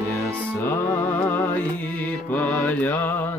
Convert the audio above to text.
Леса и поля.